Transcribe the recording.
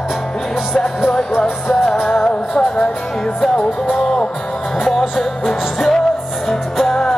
Лишь закрой глаза, фонари за углом, может быть, ждет судьба.